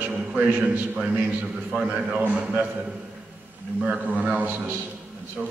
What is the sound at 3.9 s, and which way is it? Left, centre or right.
A man's voice, right.